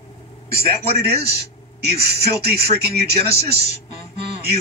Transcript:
Is that what it is? You filthy freaking eugenicists? Mm-hmm. You